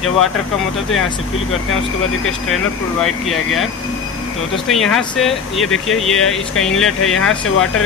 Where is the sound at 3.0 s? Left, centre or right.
Centre.